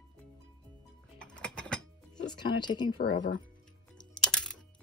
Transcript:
This is kind of taking forever.